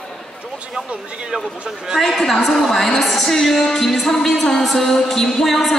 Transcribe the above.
조금씩 형도 움직이려고 모션 줘야. 화이트 남성부 마이너스 76 김선빈 선수, 김호영 선수.